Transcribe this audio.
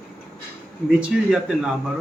মিছিল যাতে না বারোয়।